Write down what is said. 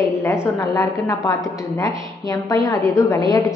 இல்லை. ஸோ நல்லாயிருக்குன்னு நான் பார்த்துட்டு இருந்தேன். என் பையன் அது ஏதோ விளையாட்டு.